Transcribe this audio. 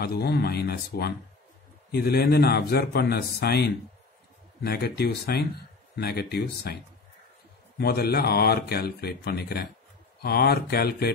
அதுவும் -1. இதுலேருந்து நான் அப்சர்வ் பண்ண sign negative sign, negative sign. முதல்ல ஆர் கால்குலேட் பண்ணிக்கிறேன். R calculate.